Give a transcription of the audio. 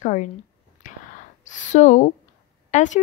Garden. So, as you